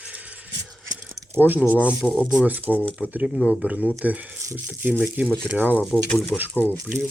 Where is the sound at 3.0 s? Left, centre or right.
Centre.